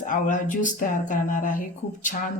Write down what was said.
आवळा ज्यूस तयार करणार आहे. खूप छान.